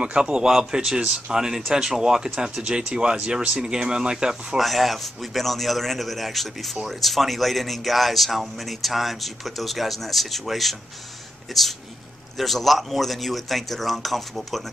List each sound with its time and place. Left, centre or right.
0.0 s speech: centre
4.6 s speech: centre